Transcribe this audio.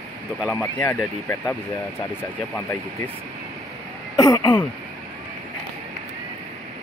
Untuk alamatnya ada di peta, bisa cari saja Pantai Jetis.